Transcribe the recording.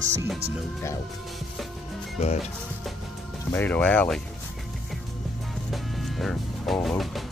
Seeds, no doubt. But Tomato Alley, they're all over.